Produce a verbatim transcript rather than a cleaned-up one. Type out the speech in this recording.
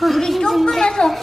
우리 조금해서.